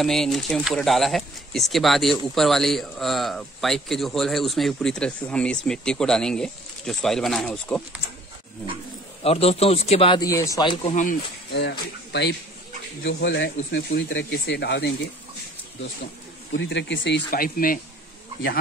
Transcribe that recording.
हमें नीचे में पूरा डाला है। इसके बाद ये ऊपर वाले पाइप के जो होल है उसमें भी पूरी तरह से हम इस मिट्टी को डालेंगे, जो सॉइल बना है उसको। और दोस्तों उसके बाद ये सॉइल को हम पाइप जो होल है उसमें पूरी तरीके से डाल देंगे। दोस्तों पूरी तरीके से इस पाइप में यहाँ।